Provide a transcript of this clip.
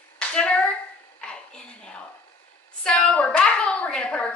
Dinner at In-N-Out. So we're back home. We're gonna put our